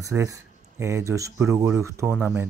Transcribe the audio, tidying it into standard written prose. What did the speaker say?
です。女子プロゴルフトーナメン。